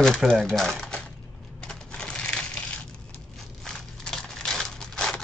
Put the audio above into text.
For that guy.